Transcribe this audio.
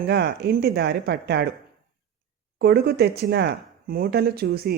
ఇంటి దారి పట్టాడు. కొడుకు తెచ్చిన మూటలు చూసి.